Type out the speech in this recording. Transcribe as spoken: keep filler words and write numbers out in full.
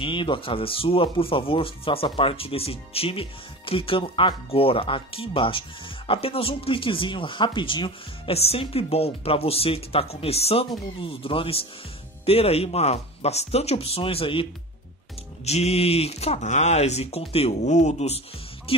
A casa é sua, por favor, faça parte desse time clicando agora, aqui embaixo. Apenas um cliquezinho rapidinho é sempre bom para você que está começando o mundo dos drones ter aí uma bastante opções aí de canais e conteúdos que